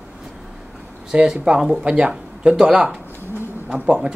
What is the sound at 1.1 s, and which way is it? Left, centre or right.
Speech, centre.